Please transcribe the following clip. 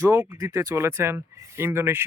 যোগ দিতে চলেছেন ইন্দোনেশিয়া।